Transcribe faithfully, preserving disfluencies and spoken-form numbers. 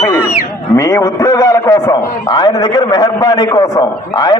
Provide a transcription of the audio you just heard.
మీ ఉద్యోగాల కోసం, ఆయన దగ్గర మెహర్బానీ కోసం ఆయన.